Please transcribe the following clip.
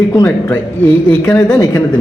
কোনো একটা এইখানে দেন, এখানে দেন।